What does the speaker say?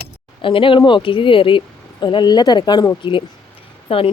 അങ്ങനെ ഞങ്ങൾ മോക്കിക്ക് കയറി. നല്ല തിരക്കാണ് മോക്കിയിൽ. സാനു.